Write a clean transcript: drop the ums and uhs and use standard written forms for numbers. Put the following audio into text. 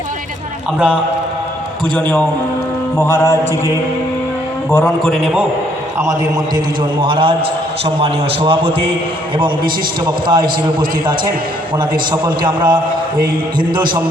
আমরা পূজনীয় মহারাজজিকে বরণ করে নেব। আমাদের মধ্যে দুজন মহারাজ, সম্মানীয় সভাপতি এবং বিশিষ্ট বক্তা হিসেবে উপস্থিত আছেন। ওনাদের সকলকে আমরা এই হিন্দু।